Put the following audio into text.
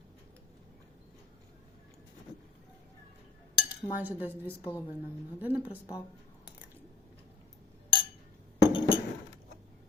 Майже десь 2,5 він години проспав.